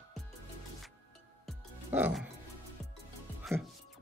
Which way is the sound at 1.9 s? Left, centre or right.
Centre.